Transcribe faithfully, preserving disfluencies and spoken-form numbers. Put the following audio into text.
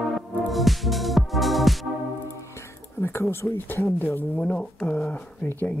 And of course what you can do, I mean, we're not uh, really getting